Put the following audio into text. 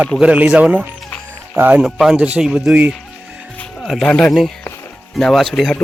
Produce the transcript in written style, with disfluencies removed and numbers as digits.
હાટું ઘરે લઈ જવાના. આ એનું પાંજર છે એ બધું ઢાંઢાની ને આ વાછડી હાટું.